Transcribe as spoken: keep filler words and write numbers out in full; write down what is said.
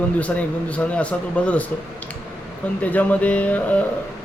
दोन दिवसांनी, एक दोन दिवसांनी असा तो बदल असतो. पण त्याच्यामध्ये.